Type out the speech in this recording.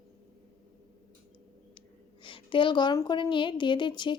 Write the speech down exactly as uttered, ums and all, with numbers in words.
তেল গরম করে নিয়ে দিয়ে দিচ্ছি।